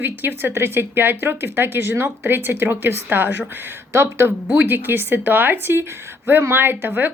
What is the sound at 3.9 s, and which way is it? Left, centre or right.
Speech, right.